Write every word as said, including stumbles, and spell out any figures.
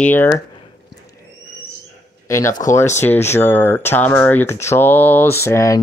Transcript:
Here. And of course, here's your timer, your controls, and